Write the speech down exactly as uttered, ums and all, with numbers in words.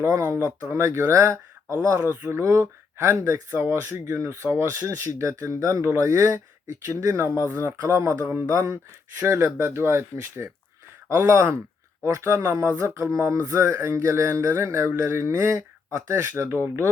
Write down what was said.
Anlattığına göre Allah Resulü Hendek Savaşı günü savaşın şiddetinden dolayı ikindi namazını kılamadığından şöyle beddua etmişti. Allah'ım, orta namazı kılmamızı engelleyenlerin evlerini ateşle doldur.